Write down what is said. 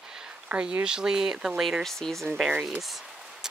are usually the later season berries.